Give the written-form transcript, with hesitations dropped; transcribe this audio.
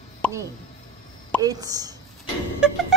2、1。